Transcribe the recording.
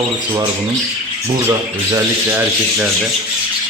Yavrusu var bunun. Burada özellikle erkeklerde.